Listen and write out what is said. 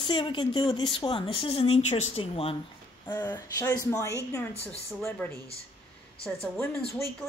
See if we can do this one. This is an interesting one. Shows my ignorance of celebrities. So it's a Women's Weekly.